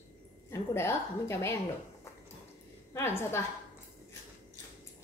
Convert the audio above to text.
Anh có để ớt không cho bé ăn được. Nó làm sao ta?